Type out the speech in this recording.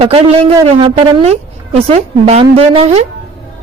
पकड़ लेंगे और यहाँ पर हमने इसे बांध देना है।